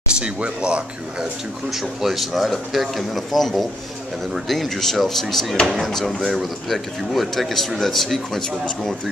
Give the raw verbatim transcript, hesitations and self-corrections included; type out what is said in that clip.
C. Whitlock, who had two crucial plays tonight, a pick and then a fumble, and then redeemed yourself, C C, in the end zone there with a pick. If you would, take us through that sequence, what was going through